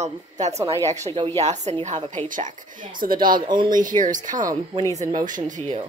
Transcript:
That's when I actually go yes, and you have a paycheck. Yeah. So the dog only hears come when he's in motion to you.